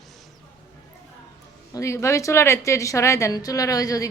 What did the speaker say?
ওদিকে ভাবি চুলার এতে সরাই দেন, চুলার ওই যে।